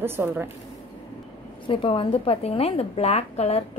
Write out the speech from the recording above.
சொல்கிறேன். ஸோ இப்போ வந்து பார்த்திங்கன்னா இந்த பிளாக் கலர்.